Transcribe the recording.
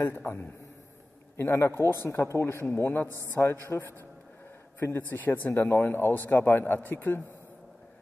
An. In einer großen katholischen Monatszeitschrift findet sich jetzt in der neuen Ausgabe ein Artikel.